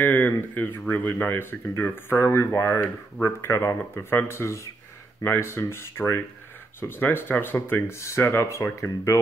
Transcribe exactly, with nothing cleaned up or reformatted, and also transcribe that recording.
And is really nice. It can do a fairly wide rip cut on it. The fence is nice and straight. So it's nice to have something set up so I can build.